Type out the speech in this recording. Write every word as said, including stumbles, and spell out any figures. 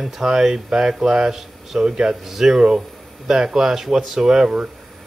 Anti-backlash, so it got zero backlash whatsoever.